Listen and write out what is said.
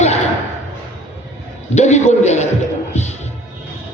দেখি কোন জায়গা থেকে।